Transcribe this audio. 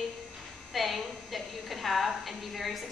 Thing that you could have and be very successful.